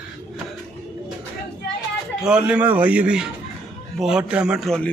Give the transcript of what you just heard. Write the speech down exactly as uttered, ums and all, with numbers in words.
Trolley में भाई अभी बहुत टाइम है ट्रॉली।